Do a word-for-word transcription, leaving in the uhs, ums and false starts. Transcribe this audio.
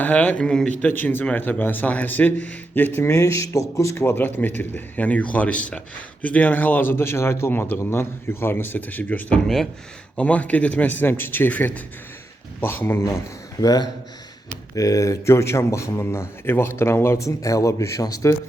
Sahə ümumilikdə ikinci mərtəbənin sahəsi yetmiş doqquz kvadrat metrdir. Yəni yuxarı hissə. Düzdür, yəni hal-hazırda şərait olmadığından yuxarını sizə təşrif göstərməyə. Amma qeyd etmək istəyirəm ki, keyfiyyət baxımından və e, görkəm baxımından ev axtaranlar üçün əla bir şansdır.